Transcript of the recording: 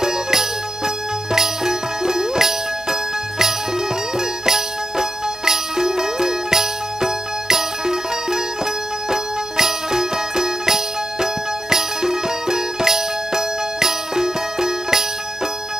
(no speech)